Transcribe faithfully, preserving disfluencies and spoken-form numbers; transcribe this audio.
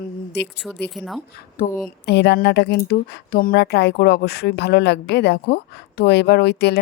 দেখছো দেখে নাও। তো এই রান্নাটা কিন্তু তোমরা ট্রাই করো, অবশ্যই ভালো লাগবে। দেখো, তো এবার ওই তেলের।